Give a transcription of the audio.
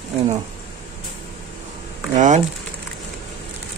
Ano. Yan.